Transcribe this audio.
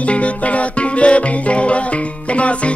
Nĩkwenda kũnĩ bugowa. Kamasi.